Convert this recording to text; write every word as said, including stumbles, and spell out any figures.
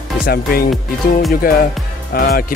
Di samping itu juga uh,